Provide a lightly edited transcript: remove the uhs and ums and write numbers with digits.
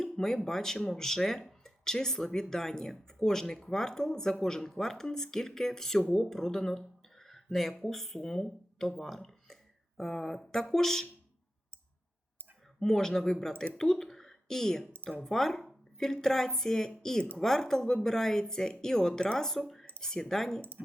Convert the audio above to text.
Ми бачимо вже числові дані в кожний квартал, за кожен квартал, скільки всього продано, на яку суму товару. Також можна вибрати тут і товар, фільтрація, і квартал вибирається, і одразу всі дані.